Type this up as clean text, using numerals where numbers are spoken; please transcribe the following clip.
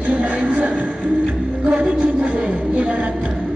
என் நெஞ்சம், கொதிக்கின்றது என் ரத்தம்.